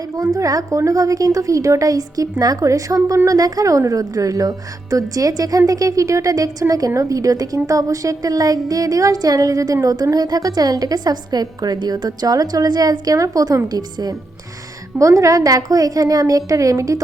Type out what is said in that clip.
বন্ধুরা, কোনোভাবে কিন্তু ভিডিওটা স্কিপ না করে সম্পূর্ণ দেখার অনুরোধ রইল। তো যে যেখান থেকে ভিডিওটা দেখছো না কেন, ভিডিওতে কিন্তু অবশ্যই একটা লাইক দিয়ে দিও, আর চ্যানেলে যদি নতুন হয়ে থাকো চ্যানেলটাকে সাবস্ক্রাইব করে দিও। তো চলো চলে যাই আজকে আমার প্রথম টিপসে। বন্ধুরা দেখো, এখানে আমি একটা রেমেডি।